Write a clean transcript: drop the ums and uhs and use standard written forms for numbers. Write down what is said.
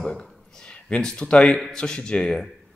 Więc tutaj co się dzieje?